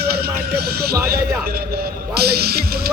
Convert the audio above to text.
వర్మ అంటే ముద్దు బాగయ్య వాళ్ళ ఇంటి.